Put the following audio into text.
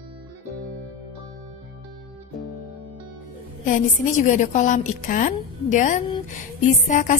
Dan di sini juga ada kolam ikan dan bisa kasih.